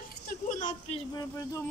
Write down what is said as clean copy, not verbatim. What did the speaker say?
Такую надпись бы придумал.